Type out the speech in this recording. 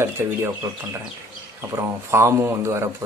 அடுத்த video upload பண்ணுறேன். அப்புறம் ஃபார்மும் வந்து வரப்போகுது.